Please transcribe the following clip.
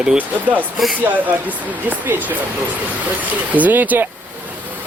Да, спроси диспетчера просто. Спроси. Извините.